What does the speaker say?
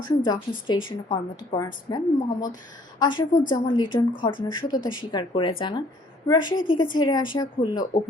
Junction স্টেশনে কর্মরত pointsman Mohammad Ashrafuzzaman Liton ঘটনার সত্যতা স্বীকার করে জানান, রাজশাহী থেকে ছেড়ে আসা খুলনা।